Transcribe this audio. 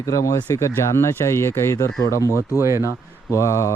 परिक्रमावासी का जानना चाहिए कि इधर थोड़ा महत्व है ना। वह।